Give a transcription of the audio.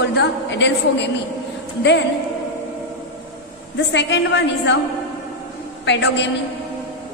The adelphogamy. Then the second one is a paedogamy.